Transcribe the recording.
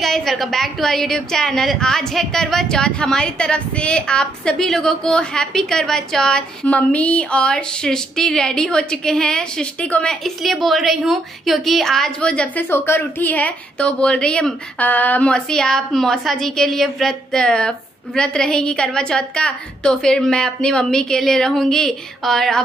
Guys, welcome back to our YouTube channel. आज है करवा चौथ। हमारी तरफ से आप सभी लोगों को हैप्पी करवा चौथ। मम्मी और सृष्टि रेडी हो चुके हैं। सृष्टि को मैं इसलिए बोल रही हूँ क्योंकि आज वो जब से सोकर उठी है तो बोल रही है मौसी आप मौसा जी के लिए व्रत रहेंगी करवा चौथ का, तो फिर मैं अपनी मम्मी के लिए रहूँगी। और अब